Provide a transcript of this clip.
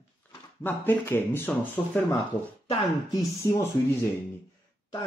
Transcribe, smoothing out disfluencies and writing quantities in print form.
Ma perché mi sono soffermato tantissimo sui disegni.